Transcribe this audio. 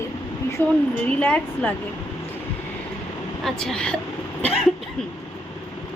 ভীষণ রিল্যাক্স লাগে। আচ্ছা।